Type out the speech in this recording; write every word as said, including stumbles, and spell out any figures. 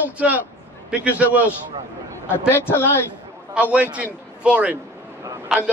Malta because there was a better life awaiting for him. And the